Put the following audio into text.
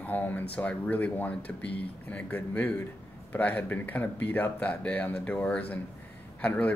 Home, and so I really wanted to be in a good mood, but I had been kind of beat up that day on the doors and hadn't really